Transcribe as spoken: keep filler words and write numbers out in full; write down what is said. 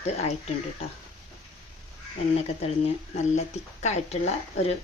ആയിട്ടുണ്ട് കേട്ടോ. എണ്ണയൊക്കെ തെളിഞ്ഞ് നല്ല തിക്കായിട്ടുള്ള ഒരു.